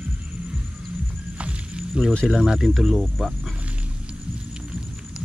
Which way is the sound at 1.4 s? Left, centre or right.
Right.